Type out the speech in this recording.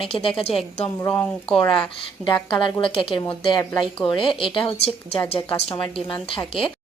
অনেকে দেখা যায় একদম রং করা ডার্ক কালারগুলো কেকের মধ্যে অ্যাপ্লাই করে, এটা হচ্ছে যার যার কাস্টমার ডিমান্ড থাকে।